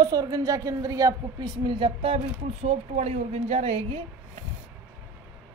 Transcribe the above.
Organza के अंदर ये आपको पीस मिल जाता है, बिल्कुल सॉफ्ट वाली ऑर्गेंजा रहेगी।